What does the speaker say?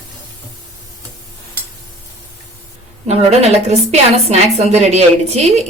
நம்மளோட நல்ல கிறிஸ்பியான ஸ்நாக்ஸ் வந்து ரெடி ஆயிடுச்சு.